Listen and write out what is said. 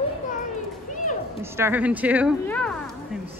You starving too? Yeah. I'm